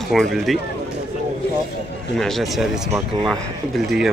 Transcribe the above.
اخوان بلدي، النعجات هذه تبارك الله بلديه.